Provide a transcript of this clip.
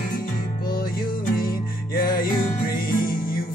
People you meet, yeah, you breathe, you.